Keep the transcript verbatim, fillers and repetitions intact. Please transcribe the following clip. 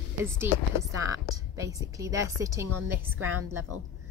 As deep as that, basically. They're sitting on this ground level.